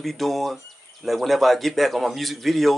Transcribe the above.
Be doing, like whenever I get back on my music video.